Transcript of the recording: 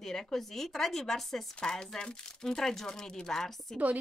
Dire così, tre diverse spese in 3 giorni diversi.